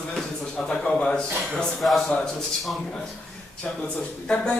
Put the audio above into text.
Będzie coś atakować, rozpraszać, odciągać. Ciągle coś. I tak będzie.